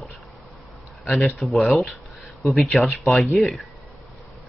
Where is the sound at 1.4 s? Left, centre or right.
Centre.